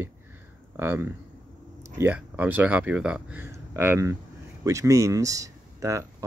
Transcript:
Yeah, I'm so happy with that. Which means that